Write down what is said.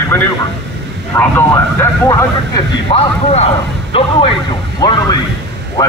Maneuver. From the left at 450 miles per hour, the Blue Angels, Fleur-de-Lis.